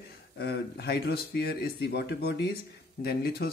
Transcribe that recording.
Hydrosphere is the water bodies, then